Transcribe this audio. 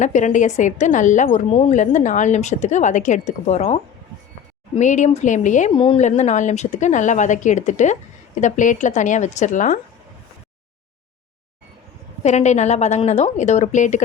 பிரண்டையை சேர்த்து நல்லா ஒரு 3லேருந்து 4 நிமிஷத்துக்கு வதக்கி எடுத்துக்க போகிறோம். மீடியம் ஃப்ளேம்லேயே 3லேருந்து 4 நிமிஷத்துக்கு நல்லா வதக்கி எடுத்துகிட்டு இதை பிளேட்டில் தனியாக வச்சிடலாம். பிரண்டை நல்லா வதங்கினதும் இதை ஒரு பிளேட்டுக்கு